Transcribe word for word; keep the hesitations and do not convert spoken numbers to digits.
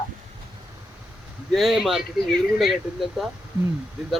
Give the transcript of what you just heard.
ఇదే మార్కెట్ ఎదురుగుండా కట్టింది ఎంత? ఉమ్. దీని.